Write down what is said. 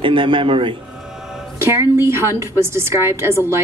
In their memory. Karen Lee Hunt was described as a